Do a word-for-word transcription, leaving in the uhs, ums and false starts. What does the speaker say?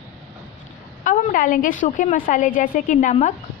अब हम डालेंगे सूखे मसाले जैसे कि नमक।